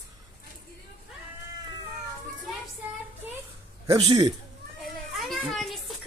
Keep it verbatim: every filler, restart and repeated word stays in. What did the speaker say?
Bütün hepsi erkek. Hepsi. Evet. Bir tanesi.